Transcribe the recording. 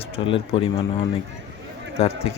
কোলেস্টেরলের পরিমাণও অনেক। তার থেকে।